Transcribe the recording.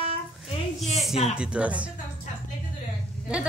চিন্তিত আছে।